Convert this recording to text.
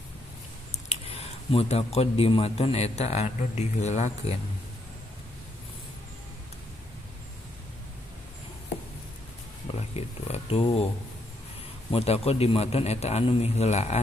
Mutaqaddimatun eta anu diheulakeun. Belah kitu atuh. Mutaqaddimatun eta anu miheulaan.